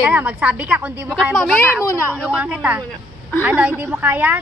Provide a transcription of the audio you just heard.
Kaya magsabi ka kung di mo kaya bumaba, muna. Tutulungan kita. Ano, hindi mo kaya?